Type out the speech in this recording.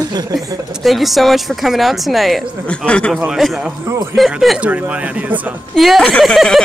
Thank you so much for coming out tonight. Oh, my pleasure. I heard there was dirty money. I needed some. Yeah.